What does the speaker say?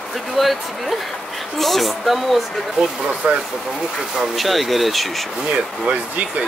Забивают тебе нос до мозга. Пот бросает, потому что там... Чай горячий еще. Нет, гвоздика.